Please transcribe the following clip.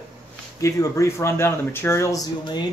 Give you a brief rundown of the materials you'll need.